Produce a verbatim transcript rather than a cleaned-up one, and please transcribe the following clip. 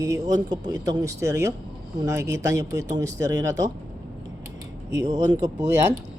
I-on ko po itong stereo. Kung nakikita niyo po itong stereo na to, i-on ko po yan.